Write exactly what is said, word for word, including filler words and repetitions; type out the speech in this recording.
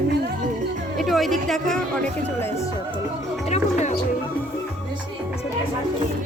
একটু ওই দিক দেখা, অনেকে চলে এসছে এখন। এরকম না, ওই।